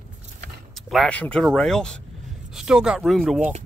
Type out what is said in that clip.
Lash them to the rails. Still got room to walk.